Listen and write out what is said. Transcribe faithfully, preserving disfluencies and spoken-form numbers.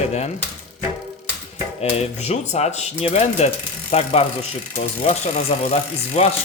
Jeden. E, Wrzucać nie będę tak bardzo szybko, zwłaszcza na zawodach i zwłaszcza